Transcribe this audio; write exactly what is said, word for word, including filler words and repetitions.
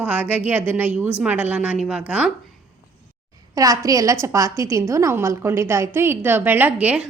ಹಾಗಾಗಿ ಅದನ್ನು ಯೂಸ್ ಮಾಡಲ್ಲ ನಾನಿವಾಗ. ರಾತ್ರಿ ಎಲ್ಲ ಚಪಾತಿ ತಿಂದು ನಾವು ಮಲ್ಕೊಂಡಿದ್ದಾಯಿತು. ಇದು ಬೆಳಗ್ಗೆ.